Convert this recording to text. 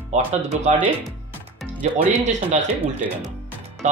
অর্থাৎ দুটো কার্ডের যে ওরিয়েন্টেশনটা আছে উল্টে গেল।